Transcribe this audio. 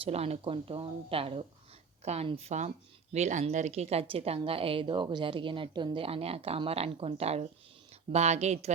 అనుకుంటూ ఉంటాడు. కన్ఫామ్ వీళ్ళందరికీ ఖచ్చితంగా ఏదో జరిగినట్టుంది అని అమర్ అనుకుంటాడు. బాగి.